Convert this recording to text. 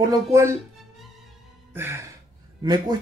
Por lo cual, me cuesta.